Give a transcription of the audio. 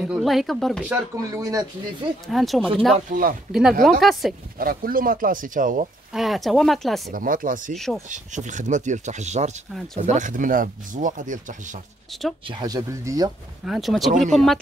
الله يكبر بك. شاركم اللوينات اللي فيه. ها أنتم قلنا ال blanc cassé. راه كله matelassé تا هو. تا هو matelassé. هذا matelassé. شوف الخدمة ديال التحجرت. هذا راه خدمناها بالزواقه ديال التحجرت. شفتوا؟ شي حاجة بلديه. ها أنتم تيقول لكم.